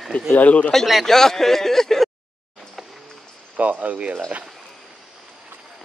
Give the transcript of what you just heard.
យ៉ាលូត លែតយើ ក៏ឪវាឡើយ។